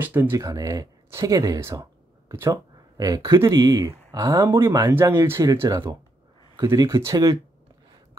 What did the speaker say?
무엇이든지 간에 책에 대해서, 그쵸? 예, 그들이 아무리 만장일치일지라도 그들이 그 책을